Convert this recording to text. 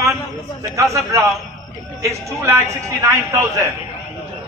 The Casa Brown is 2,69,000.